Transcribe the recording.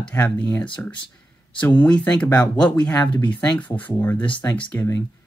To have the answers. So when we think about what we have to be thankful for this Thanksgiving,